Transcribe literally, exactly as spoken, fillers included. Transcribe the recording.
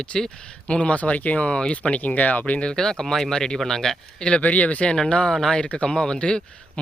வச்சு மூணு மாதம் வரைக்கும் யூஸ் பண்ணிக்கிங்க அப்படின்றதுக்கு தான் கம்மாய் மாதிரி ரெடி பண்ணாங்க. இதில் பெரிய விஷயம் என்னென்னா, நான் இருக்க கம்மா வந்து.